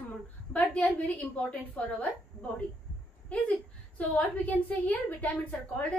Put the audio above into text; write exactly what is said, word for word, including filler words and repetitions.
Amount, but they are very important for our body. Is it? So what we can say here, vitamins are called.